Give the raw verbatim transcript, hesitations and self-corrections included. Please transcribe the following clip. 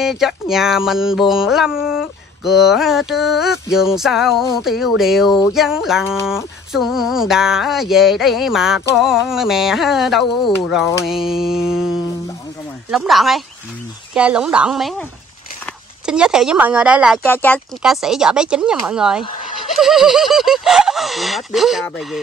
Chắc nhà mình buồn lắm, cửa trước vườn sau tiêu điều vắng lặng. Xuân đã về đây mà con mẹ đâu rồi. Lũng đoạn đi. Ừ. Chơi lũng đoạn miếng. Xin giới thiệu với mọi người đây là cha cha ca sĩ Võ Bé Chính nha mọi người. Tôi hết biết ca bài gì.